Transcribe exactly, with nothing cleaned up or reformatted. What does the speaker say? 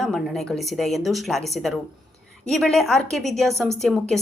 ಮನ್ನಣೆ ಗಳಿಸಿದೆ ಎಂದು ಶ್ಲಾಘಿಸಿದರು. ಈ ವೇಳೆ ಆರ್ಕೆ ವಿದ್ಯಾಸಂಸ್ಥೆಯ ಮುಖ್ಯ.